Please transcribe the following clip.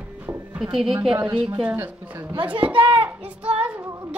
Tai reikia. Močiutė, iš tos.